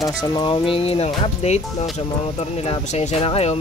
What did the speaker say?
Sa mga humingi ng update, no, sa mga motor nila, pasensya na kayo.